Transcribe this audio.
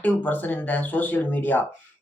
Person in the social media.